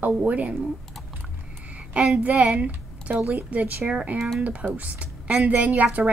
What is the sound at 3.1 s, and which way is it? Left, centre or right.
A woman's voice, right.